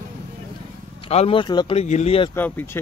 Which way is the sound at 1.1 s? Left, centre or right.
Left.